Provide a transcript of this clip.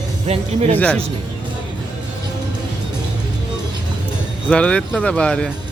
Renkli mi Güzel. renksiz mi? Zarar etme de bari.